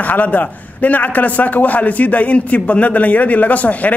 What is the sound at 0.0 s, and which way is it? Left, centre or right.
A man's voice, left.